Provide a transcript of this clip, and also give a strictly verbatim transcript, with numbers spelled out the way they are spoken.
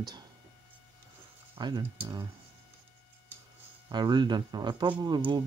I don't know. I really don't know. I probably will.